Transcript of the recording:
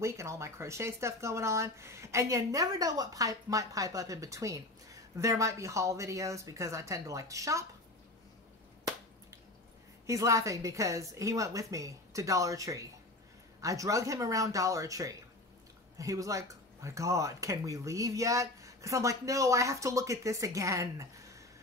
Week and all my crochet stuff going on. And you never know what might pipe up in between. There might be haul videos because I tend to like to shop. He's laughing because he went with me to Dollar Tree. I drug him around Dollar Tree. He was like, my God, can we leave yet? Because I'm like, no, I have to look at this again.